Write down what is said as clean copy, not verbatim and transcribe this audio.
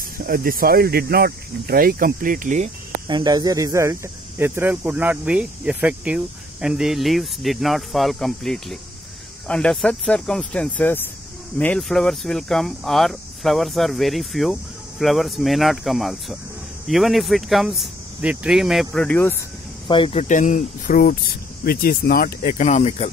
The soil did not dry completely, and as a result, Ethrel could not be effective and the leaves did not fall completely. Under such circumstances, male flowers will come or flowers are very few, flowers may not come also. Even if it comes, the tree may produce 5 to 10 fruits, which is not economical.